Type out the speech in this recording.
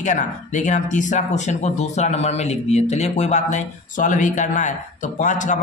है ना, लेकिन हम तीसरा क्वेश्चन को दूसरा नंबर में लिख दिए। चलिए कोई बात नहीं, सॉल्व ही करना है। तो 5 का।